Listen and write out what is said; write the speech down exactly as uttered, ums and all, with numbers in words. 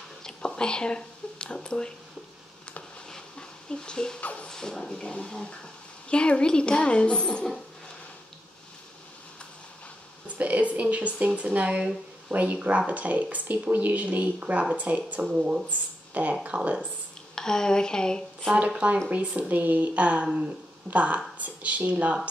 To pop my hair out the way. Thank you. I feel like you're getting a haircut. Yeah, it really does. But it's interesting to know where you gravitate, 'cause people usually gravitate towards their colours. Oh, okay. So I had a client recently um, that she loved